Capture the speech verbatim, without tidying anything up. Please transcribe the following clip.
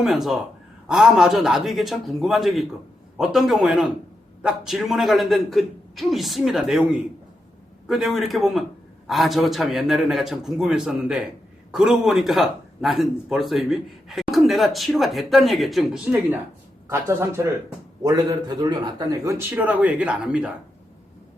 보면서 아, 맞아, 나도 이게 참 궁금한 적이 있고, 어떤 경우에는 딱 질문에 관련된 그 쭉 있습니다, 내용이. 그 내용 이렇게 보면 아, 저거 참 옛날에 내가 참 궁금했었는데 그러고 보니까 나는 벌써 이미 그만큼 내가 치료가 됐다는 얘기예요. 즉 무슨 얘기냐, 가짜 상처를 원래대로 되돌려 놨다는 얘기. 그건 치료라고 얘기를 안 합니다.